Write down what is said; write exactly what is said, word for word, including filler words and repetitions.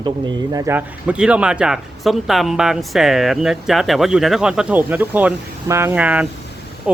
ตรงนี้นะจ๊ะ เมื่อกี้เรามาจากส้มตำบางแสนนะจ๊ะ แต่ว่าอยู่ในนครปฐมนะทุกคนมางาน